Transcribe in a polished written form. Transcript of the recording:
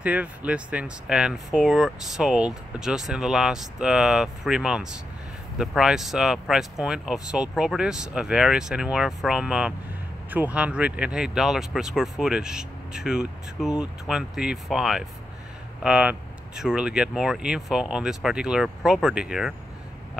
Active listings and 4 sold just in the last 3 months. The price point of sold properties varies anywhere from $208 per square footage to $225. To really get more info on this particular property here,